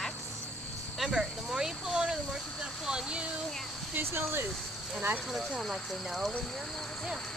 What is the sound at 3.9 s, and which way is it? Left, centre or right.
Speech, right.